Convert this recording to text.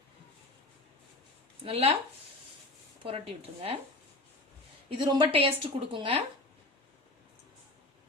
நல்லா புரட்டி விட்டுருங்க. இது ரொம்ப டேஸ்ட் கொடுக்குங்க.